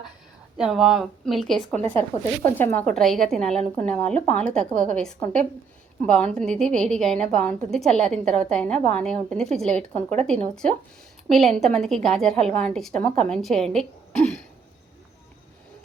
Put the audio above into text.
Milk వేసుకుంటే సరిపోతుంది. కొంచెం మాకు డ్రైగా తినాలనుకున్న వాళ్ళు పాలు తక్కువగా వేసుకుంటే బాగుంటుంది. ఇది వేడిగా అయినా బాగుంటుంది, చల్లారిన తర్వాత అయినా బాగానే ఉంటుంది. ఫ్రిడ్జ్లో పెట్టుకొని కూడా తినవచ్చు. మీలో ఎంతమందికి గాజర్ హల్వా అంటే ఇష్టమో కమెంట్ చేయండి.